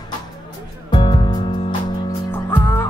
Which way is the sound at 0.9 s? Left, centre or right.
Centre.